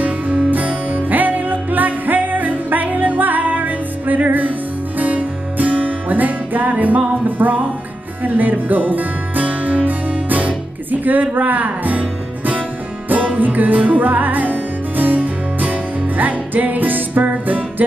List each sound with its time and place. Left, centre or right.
0.0 s music: right